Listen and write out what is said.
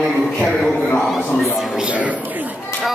Name of Kevin Okinawa. Some of y'all know Kevin.